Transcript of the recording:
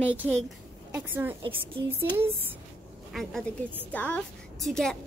Making excellent excuses and other good stuff to get.